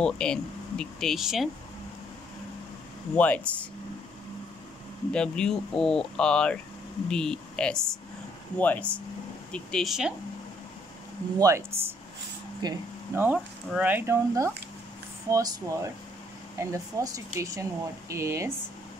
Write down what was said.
Dictation words, WORDS, words, dictation words. Okay, now write down the first word, and the first dictation word is